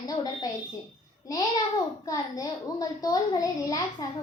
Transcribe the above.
உடற்பயிற்சி. நேராக உட்கார்ந்து உங்கள் தோள்களை ரிலாக்ஸாக.